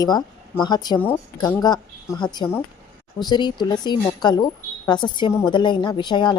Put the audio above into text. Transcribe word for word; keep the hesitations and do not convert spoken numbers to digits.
మహత్యము, గంగా మహత్యము, ఉసిరి తులసి మొక్కలు ప్రాశస్త్యము మొదలైన విషయాలను.